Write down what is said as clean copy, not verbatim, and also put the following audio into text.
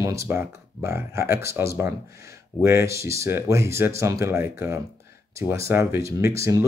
Months back by her ex-husband, where he said something like, Tiwa Savage makes him look.